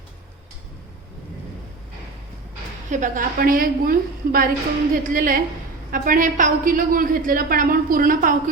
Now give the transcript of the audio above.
हे बघा, आपण हे गूळ बारीक करून घेतलेलं आहे. आपण हे पाव किलो गूळ घेतलेलं, पण आपण पूर्ण पाव किलो.